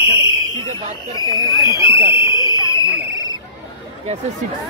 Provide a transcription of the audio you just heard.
सीधे बात करते हैं शिक्षिका से। जी मैम, कैसे?